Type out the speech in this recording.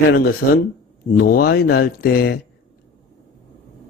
라는 것은 노아의 날 때.